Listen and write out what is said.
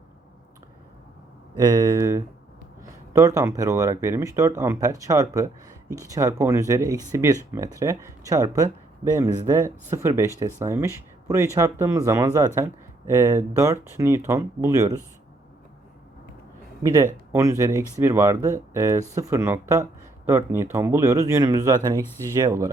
4 amper olarak verilmiş. 4 amper çarpı 2 çarpı 10 üzeri eksi 1 metre çarpı B'miz de 0,5 Tesla'ymış. Burayı çarptığımız zaman zaten 4 Newton buluyoruz. Bir de 10 üzeri eksi 1 vardı. 0.4 Newton buluyoruz. Yönümüz zaten eksi J olarak.